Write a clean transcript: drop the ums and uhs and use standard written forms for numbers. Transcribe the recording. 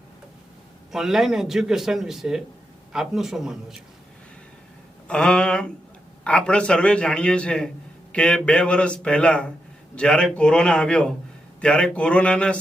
Online education વિશે આપનું શું માનવું છે? આપણે સર્વે જાણીએ છીએ કે 2 વર્ષ પહેલાં જ્યારે કોરોના આવ્યો ત્યારે કોરોનાના